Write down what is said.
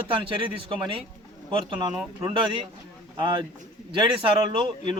చర్య తీసుకోమని కోరుతున్నాను. రెండోది, జేడీ సార్ వాళ్ళు వీళ్ళు.